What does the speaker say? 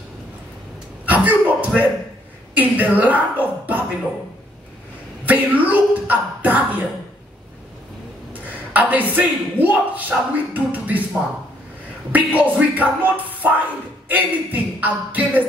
Have you not read in the land of Babylon, they looked at Daniel and they said, "What shall we do to this man? Because we cannot find anything against